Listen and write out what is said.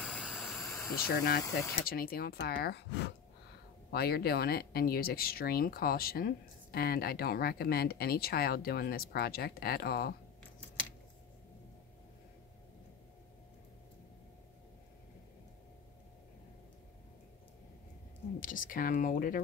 Be sure not to catch anything on fire while you're doing it, and use extreme caution. And I don't recommend any child doing this project at all. Just kind of mold it